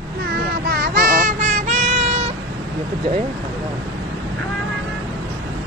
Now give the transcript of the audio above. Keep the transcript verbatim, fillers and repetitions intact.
Ya kerja ya.